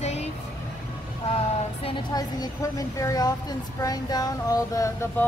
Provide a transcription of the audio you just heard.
Safe, sanitizing equipment very often, spraying down all the